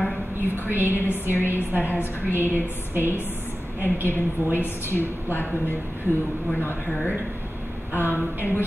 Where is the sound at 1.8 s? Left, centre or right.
Left.